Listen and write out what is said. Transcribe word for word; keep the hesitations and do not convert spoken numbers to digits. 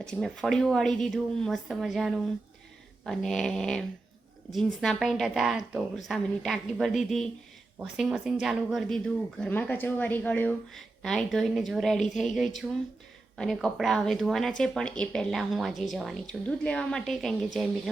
પછી મેં ફળિયું વાળી દીધું મસ્ત મજાનું, અને જીન્સના પેન્ટ હતા તો સામેની ટાંકી ભરી દીધી, વોશિંગ મશીન ચાલુ કરી દીધું, ઘરમાં કચરો વારી કાઢ્યો, નાહી ધોઈને જો રેડી થઈ ગઈ છું. અને કપડાં હવે ધોવાના છે, પણ એ પહેલાં હું આજે જવાની છું દૂધ લેવા માટે, કારણ કે જયમીરને.